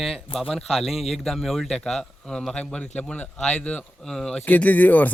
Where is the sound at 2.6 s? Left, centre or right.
Left.